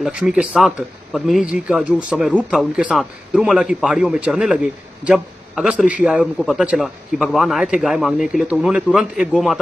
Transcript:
लक्ष्मी के साथ पद्मिनी जी का जो उस समय रूप था उनके साथ तिरुमला की पहाड़ियों में चढ़ने लगे। जब अगस्त ऋषि आए और उनको पता चला कि भगवान आए थे गाय मांगने के लिए, तो उन्होंने तुरंत एक गौ माता।